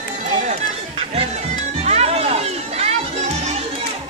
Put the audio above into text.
Ωραία. Ένα. Μεγάλα.